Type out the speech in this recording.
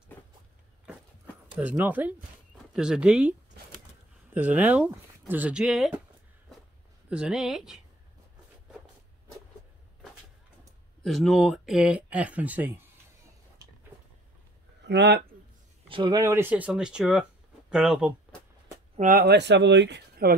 There's nothing. There's a D. There's an L. There's a J. There's an H. There's no A, F and C. Right, so if anybody sits on this chair, God help them. Right, let's have a look.